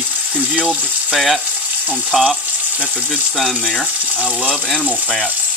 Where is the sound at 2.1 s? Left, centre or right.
Centre.